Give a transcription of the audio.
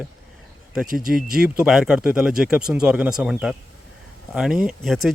त्याची जी जीभ तो बाहेर काढतोय त्याला जेकबसन्स ऑर्गन असं म्हणतात. आणि ह्याचे